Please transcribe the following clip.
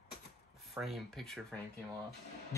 Picture frame came off.